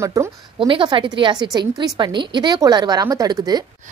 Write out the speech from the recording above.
மற்றும் omega fatty 3 ஆசிட்ஸை increase பண்ணி இதய கோளாறு வராமல் தடுக்குது.